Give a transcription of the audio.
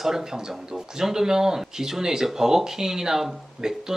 30평 정도. 그 정도면 기존에 이제 버거킹이나